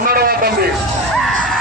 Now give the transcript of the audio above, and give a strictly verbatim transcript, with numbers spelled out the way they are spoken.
முன்னாடி வா தம்பி.